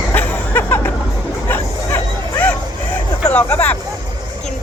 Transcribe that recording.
แต่เราก็แบบกิน